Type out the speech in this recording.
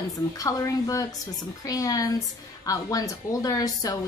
And some coloring books with some crayons. One's older, so